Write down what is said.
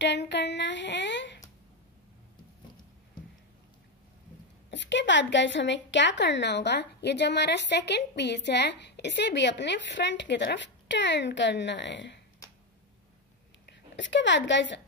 Turn करना है। उसके बाद गाइस हमें क्या करना होगा, ये जो हमारा सेकंड पीस है इसे भी अपने फ्रंट की तरफ टर्न करना है। उसके बाद गाइस